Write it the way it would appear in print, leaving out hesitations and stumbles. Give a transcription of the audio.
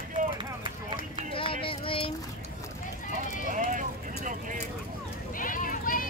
Good job, Bentley. All right, here we go, kid.